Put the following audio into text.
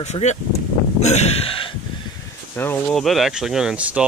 I forget. Now in a little bit, actually going to install.